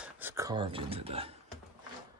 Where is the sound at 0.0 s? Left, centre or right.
Centre.